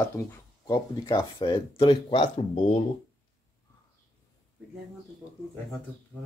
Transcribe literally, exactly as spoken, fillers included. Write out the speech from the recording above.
Um copo de café, três, quatro bolos. Levanta um pouquinho. Levanta.